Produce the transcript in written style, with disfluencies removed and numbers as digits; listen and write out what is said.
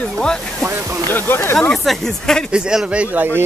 What? Yeah, go ahead, bro. That nigga say his head. It's elevation, like.